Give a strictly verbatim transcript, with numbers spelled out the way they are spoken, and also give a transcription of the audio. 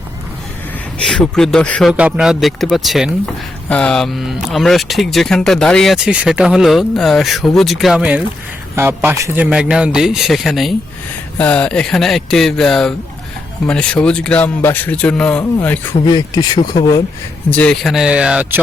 সুপ্রিয় দর্শক, আপনারা দেখতে পাচ্ছেন আম, আমরা ঠিক যেখানটা দাঁড়িয়ে আছি সেটা হলো আহ, সবুজ গ্রামের আহ, পাশে যে মেঘনা নদী সেখানেই। আহ, এখানে একটি আহ, মানে সবুজ গ্রামবাসীর জন্য আহ, খুবই একটি সুখবর যে এখানে আহ,।